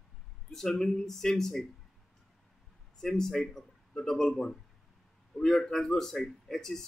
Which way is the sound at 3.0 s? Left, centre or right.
Centre.